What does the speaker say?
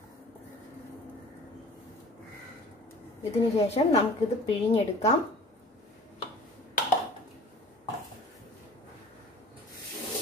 ഇതിന് ശേഷം നമുക്കിത് പിഴിഞ്ഞെടുക്കാം.